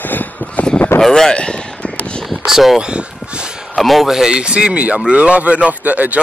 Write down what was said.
All right, so I'm over here. You see me? I'm loving off the adjustment.